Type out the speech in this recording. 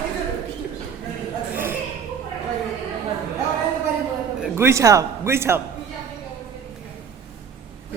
গুই ছাপ, গুই ছাপ।